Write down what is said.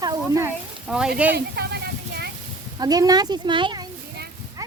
Una. Okay, game. Kasama natin yan? O, game na, Sis Mai. Hindi na.